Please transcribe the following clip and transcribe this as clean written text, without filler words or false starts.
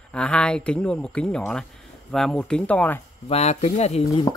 Hai kính luôn, một kính nhỏ này và một kính to này. Và kính này thì nhìn.